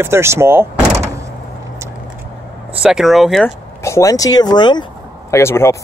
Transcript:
If they're small. Second row here, plenty of room. I guess it would help if